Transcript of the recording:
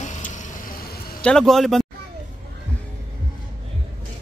चलो गोल बंद।